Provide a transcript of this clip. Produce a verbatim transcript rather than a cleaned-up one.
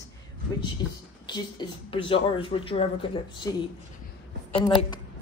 Which is just as bizarre as what you're ever gonna see. And like.